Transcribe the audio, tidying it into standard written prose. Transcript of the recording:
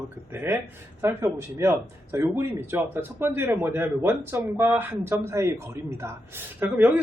때 살펴보시면, 자, 요 그림이죠. 자, 첫 번째는 뭐냐면 원점과 한 점 사이의 거리입니다. 자, 그럼 여기.